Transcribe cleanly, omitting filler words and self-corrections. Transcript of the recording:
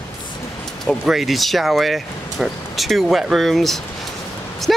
Upgraded shower, two wet rooms. It's